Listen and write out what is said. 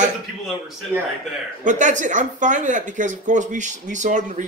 The people that were sitting right there. But that's it. I'm fine with that because, of course, we saw it in the